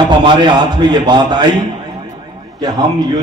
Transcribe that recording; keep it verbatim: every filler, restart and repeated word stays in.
हमारे हाथ में ये बात आई कि हम।